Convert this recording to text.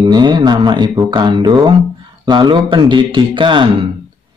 Ini nama ibu kandung, lalu pendidikan.